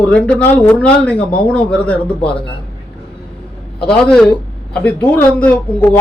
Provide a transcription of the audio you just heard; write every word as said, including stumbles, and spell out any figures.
ஒரு ரெண்டு நாள் ஒரு நாள் நீங்கள் மௌனம் விரதம் இருந்து பாருங்கள். அதாவது அப்படி தூரம் இருந்து உங்கள்.